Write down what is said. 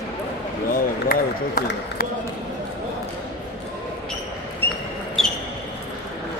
Bravo, bravo, çok iyi.